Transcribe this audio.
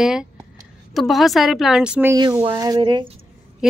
हैं। तो बहुत सारे प्लांट्स में ये हुआ है मेरे। ये।